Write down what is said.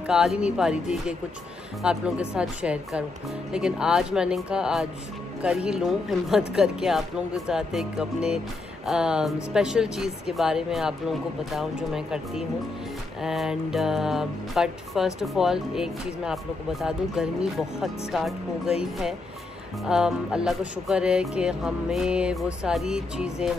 निकाल ही नहीं पा रही थी कि कुछ आप लोगों के साथ शेयर करूं, लेकिन आज मैंने कहा आज कर ही लूँ, हिम्मत करके आप लोगों के साथ एक अपने स्पेशल चीज़ के बारे में आप लोगों को बताऊं जो मैं करती हूँ। And but first of all एक चीज़ मैं आप लोगों को बता दूं, गर्मी बहुत स्टार्ट हो गई है। अल्लाह का शुक्र है कि हमें वो सारी चीज़ें।